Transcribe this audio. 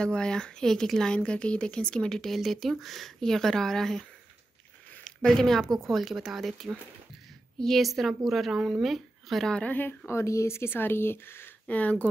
लगवाया एक एक लाइन करके। ये देखें, इसकी मैं डिटेल देती हूँ। ये गरारा है, बल्कि मैं आपको खोल के बता देती हूँ। ये इस तरह पूरा राउंड में गरारा है और ये इसकी सारी ये।